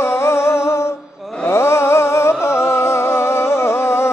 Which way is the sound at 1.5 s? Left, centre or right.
Left.